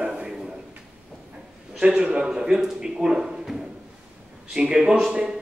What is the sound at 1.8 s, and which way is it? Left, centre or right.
A man's voice, centre.